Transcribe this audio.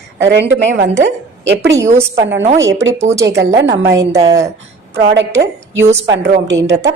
ரெண்டுமே வந்து எப்படி யூஸ் பண்ணணும், எப்படி பூஜைகளில் நம்ம இந்த ப்ராடக்ட்டு யூஸ் பண்ணுறோம் அப்படின்றத.